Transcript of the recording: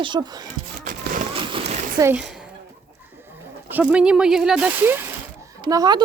Щоб мені мої глядачі нагадували.